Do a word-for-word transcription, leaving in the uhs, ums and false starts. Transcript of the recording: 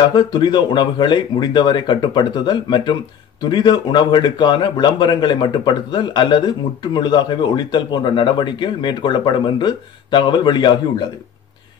துரித உணவுகளை முடிந்தவரை கட்டுப்படுத்துதல் மற்றும் துரித உணவுகளுக்கான விளம்பரங்களை மட்டுப்படுத்துதல் அல்லது முற்றுமுழுதாகவே ஒழித்தல் போன்ற நடவடிக்கைகள் மேற்கொள்ளப்படும் என்று தகவல் வெளியாகியுள்ளது.